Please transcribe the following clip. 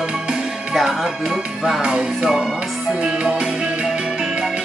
Đã bước vào gió sương.